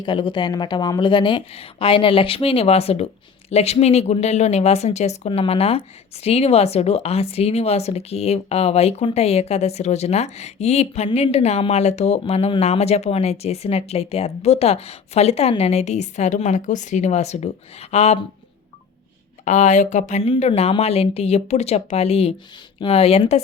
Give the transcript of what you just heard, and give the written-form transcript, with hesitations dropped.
కలుగుతాయన్నమాట. మామూలుగానే ఆయన లక్ష్మీ నివాసుడు, లక్ష్మిని గుండెల్లో నివాసం చేసుకున్న మన శ్రీనివాసుడు, ఆ శ్రీనివాసుడికి ఆ వైకుంఠ ఏకాదశి రోజున ఈ 12 నామాలతో మనం నామజపం అనేది చేసినట్లయితే అద్భుత ఫలితాన్ని అనేది ఇస్తారు మనకు శ్రీనివాసుడు. ఆ యొక్క 12 నామాలేంటి, ఎప్పుడు చెప్పాలి, ఎంత